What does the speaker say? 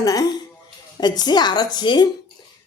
வச்சு அரைச்சி.